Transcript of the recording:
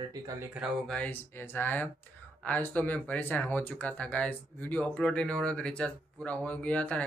Article लिख रहा हूँ गाइस, ऐसा है। आज तो मैं परेशान हो चुका था guys, video upload ही नहीं हो रहा था, रिचार्ज पूरा हो गया था।